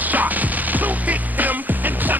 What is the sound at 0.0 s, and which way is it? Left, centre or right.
Music, right.